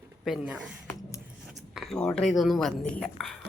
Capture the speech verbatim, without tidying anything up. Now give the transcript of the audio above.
പിന്നെ ഓർഡർ ചെയ്തൊന്നും വന്നില്ല.